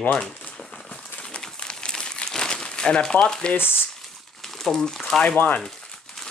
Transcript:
One. And I bought this from Taiwan.